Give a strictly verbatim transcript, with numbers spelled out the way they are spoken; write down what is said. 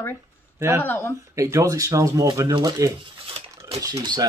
Sorry. Yeah. I like that one. It does. It smells more vanilla-y, she said.